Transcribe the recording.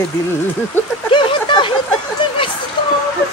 दिल। कहता है।